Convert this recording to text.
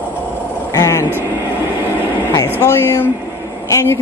And highest volume. And you can